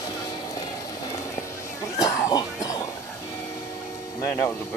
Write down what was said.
Man, that was a